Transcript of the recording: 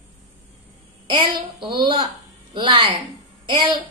L, L, lion. L.